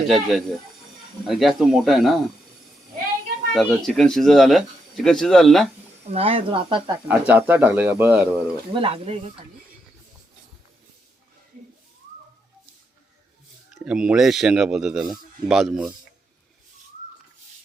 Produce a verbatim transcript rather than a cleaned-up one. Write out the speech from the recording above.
अच्छा अच्छा अच्छा आणि गॅस तो मोठा आहे ना. तर आता चिकन शिजत आलं, चिकन शिजत आलं ना? नाही अजून, आता टाकलं. अच्छा, आता टाकलं का? बरं बरं बरं. मग लागलंय का खाली? मुळे शेंगा बोलतात त्याला, बाजमुळं.